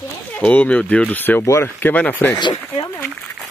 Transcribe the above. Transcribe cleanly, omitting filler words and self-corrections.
Oh, meu Deus do céu, bora. Quem vai na frente? Eu mesmo.